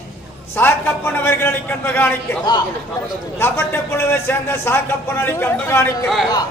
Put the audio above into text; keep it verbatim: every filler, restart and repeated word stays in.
சாக்கப்பன் அவர்கள் அளிக்கும் அன்பு காணிக்கை. தபட்ட குழுவை சேர்ந்த சாக்கப்பன் அளிக்கும் அன்பு காணிக்கை.